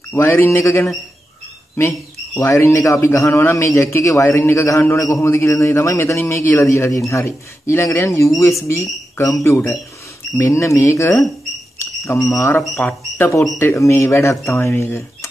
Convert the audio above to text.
Wiring එක ගැන. මේ වයරින් එක අපි ගහනවා නම් මේ ජැක් එකේ වයරින් එක ගහන්න ඕනේ කොහොමද කියලා දේ තමයි මෙතනින් මේ කියලා දීලා තියෙන්නේ. හරි. ඊළඟට යන USB computer. මෙන්න මේක නිකන් මාර පට්ට පොට්ට මේ වැඩක් තමයි මේක.